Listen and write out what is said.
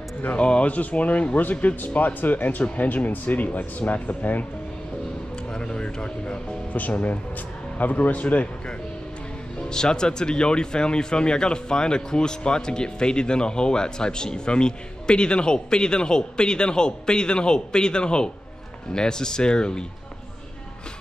No. I was just wondering, where's a good spot to enter Benjamin City? Like smack the pen? I don't know what you're talking about. For sure, man. Have a good rest of your day. Okay. Shouts out to the Yodi family, you feel me? I gotta find a cool spot to get faded than a hoe at type shit, you feel me? Faded than a hoe, faded than a hoe, faded than a hoe, faded than a hoe, faded than a hoe. Necessarily.